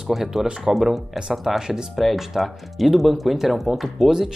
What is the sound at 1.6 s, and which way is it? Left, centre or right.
Speech, right.